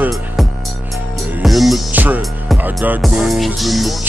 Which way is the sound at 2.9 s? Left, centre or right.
Centre.